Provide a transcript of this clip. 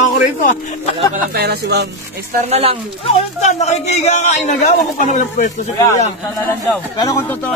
Ako rito ah. Wala palang pera si Wang. Star na lang. Ano yun, nakikiga ka, inagawa ko pa naman ang pwesto si Kuya. Star na lang daw. Pero kung totoo